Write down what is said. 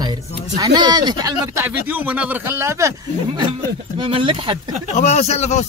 أنا المقطع فيديو مناظر خلابة ما ملك حد. أبا اسلف.